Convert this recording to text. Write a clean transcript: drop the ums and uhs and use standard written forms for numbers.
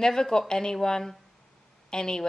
Never got anyone anywhere.